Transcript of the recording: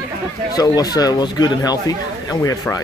So it was good and healthy, and we had fries.